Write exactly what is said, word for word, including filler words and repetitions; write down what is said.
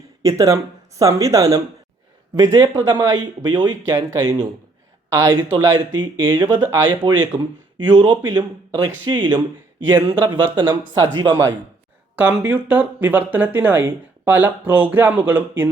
ഇത്തരം സംവിധാനം വിജയപ്രദമായി ഉപയോഗിക്കാൻ കഴിഞ്ഞു. ആയിരത്തി തൊള്ളായിരത്തി എഴുപത് ആയപ്പോഴേക്കും യൂറോപ്പിലും റഷ്യയിലും യന്ത്രവിവർത്തനം സജീവമായി. കമ്പ്യൂട്ടർ വിവർത്തനത്തിനായി പല പ്രോഗ്രാമുകളും.